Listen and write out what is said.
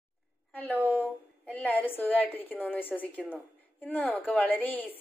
Hello, എല്ലാവരും സുഖമായിട്ടിരിക്കുന്നു എന്ന് വിശ്വസിക്കുന്നു. ഇന്ന് നമുക്ക് വളരെ ഈസി